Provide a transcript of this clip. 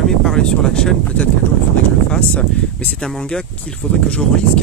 Jamais parlé sur la chaîne, peut-être qu'un jour il faudrait que je le fasse, mais c'est un manga qu'il faudrait que je relise.